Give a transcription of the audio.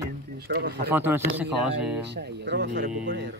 Ho fatto le stesse cose. Prova a fare buco nero.